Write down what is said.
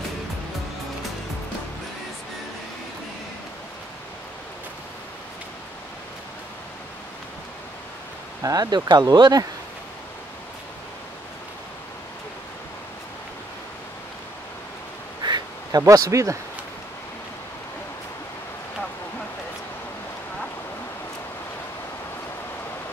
Ah, deu calor, né? Acabou a subida? Acabou, mas parece que eu tô matando.